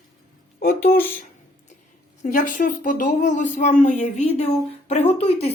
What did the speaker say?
Отож, якщо сподобалось вам моє відео, приготуйте.